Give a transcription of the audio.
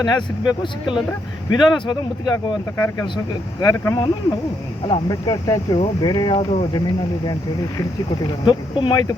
ನ್ಯಾಯ ಸಿಗಬೇಕು. ಸಿಕ್ಕಿಲ್ಲ ಅಂದರೆ ವಿಧಾನಸೌಧ ಮುತ್ತಿಗೆ ಹಾಕುವಂಥ ಕಾರ್ಯಕ್ರಮವನ್ನು ನಾವು. ಅಲ್ಲ, ಅಂಬೇಡ್ಕರ್ ಸ್ಟ್ಯಾಚು ಬೇರೆ ಯಾವುದೋ ಜಮೀನಲ್ಲಿದೆ ಅಂತ ಹೇಳಿ ತಿರುಚಿ ಕೊಟ್ಟಿದ್ದಾರೆ. ತಪ್ಪು ಮಾಹಿತಿ.